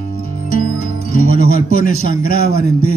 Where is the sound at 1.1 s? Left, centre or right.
Left.